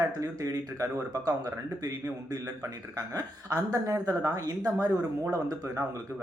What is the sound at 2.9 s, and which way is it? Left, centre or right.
Speech, right.